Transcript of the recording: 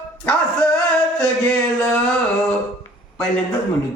असंच गेलं. पहिल्यांदाच म्हणू.